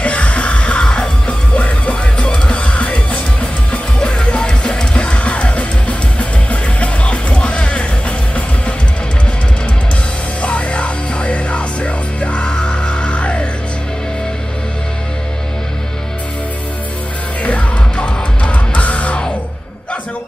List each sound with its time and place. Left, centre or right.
0.0 s music: left
10.4 s music: left
17.4 s music: left